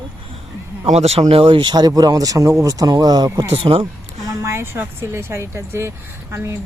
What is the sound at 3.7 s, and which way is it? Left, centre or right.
Speech, right.